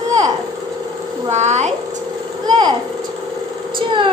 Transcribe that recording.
Left, right, left, turn.